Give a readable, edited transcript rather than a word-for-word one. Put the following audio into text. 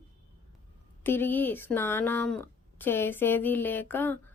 తిరిగి స్నానం చేసేది లేక.